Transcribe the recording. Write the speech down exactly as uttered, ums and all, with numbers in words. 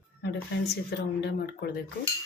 ನೋಡಿ ಫ್ರೆಂಡ್ಸ್, ಈ ಥರ ಉಂಡೆ ಮಾಡ್ಕೊಳ್ಬೇಕು.